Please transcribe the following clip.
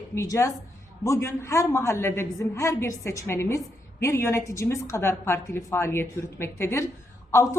Etmeyeceğiz. Bugün her mahallede bizim her bir seçmenimiz bir yöneticimiz kadar partili faaliyet yürütmektedir. 6